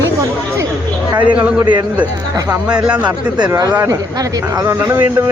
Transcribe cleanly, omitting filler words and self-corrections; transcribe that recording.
കാര്യങ്ങളും കൂടി ഉണ്ട്. അപ്പം അമ്മ എല്ലാം നടത്തിത്തരും. അതാണ്, അതുകൊണ്ടാണ് വീണ്ടും.